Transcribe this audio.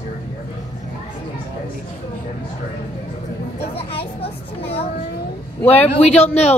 Is the ice supposed to melt? Where we don't know.